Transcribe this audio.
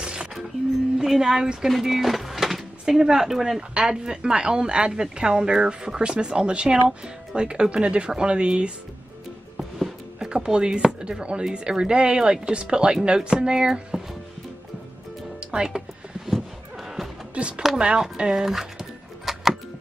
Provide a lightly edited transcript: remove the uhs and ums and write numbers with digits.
And then I was thinking about doing an advent, my own advent calendar for Christmas on the channel. Like open a different one of these, a couple of these, a different one of these every day. Like just put like notes in there. Like just pull them out and